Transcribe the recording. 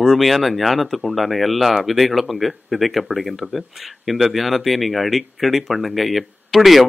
முழுமையான ஞானத்துக்கு உண்டான எல்லா விதைகளும் அங்கு விதைக்கப்படுகின்றது. இந்த தியானத்தையும் நீங்கள் அடிக்கடி பண்ணுங்க. எப்படி